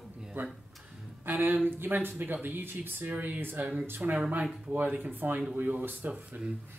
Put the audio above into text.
Yeah. Right. And you mentioned they got the YouTube series. Just want to remind people where they can find all your stuff and.